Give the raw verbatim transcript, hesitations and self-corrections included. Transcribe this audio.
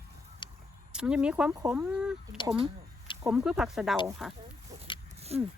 มันจะมีความขม ขม ขมคือผักสะเดาค่ะ อืม